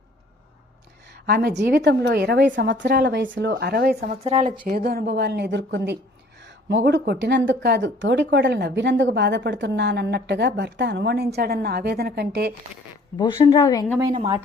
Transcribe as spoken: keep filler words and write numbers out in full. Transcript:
ఆమె జీవితంలో ఇరవై సంవత్సరాల వయసులో అరవై సంవత్సరాల చేదు అనుభవాలను ఎదుర్కొంది. మొగుడు కొట్టినందుకు కాదు, తోడికోడలు నవ్వినందుకు బాధపడుతున్నానన్నట్టుగా భర్త అనుమానించాడన్న ఆవేదన కంటే భూషణరావు వ్యంగ్యమైన మాట.